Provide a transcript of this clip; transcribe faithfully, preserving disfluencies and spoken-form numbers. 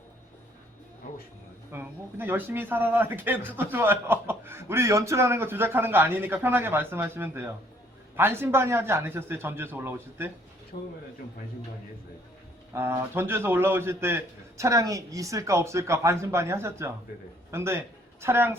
하고 싶나요? 어, 뭐 그냥 열심히 살아라 이렇게 해도 좋아요. 우리 연출하는 거 조작하는 거 아니니까 편하게 말씀하시면 돼요. 반신반의하지 않으셨어요? 전주에서 올라오실 때? 처음에는 좀 반신반의했어요. 아, 전주에서 올라오실 때 차량이 있을까 없을까 반신반의 하셨죠? 네네. 근데 차량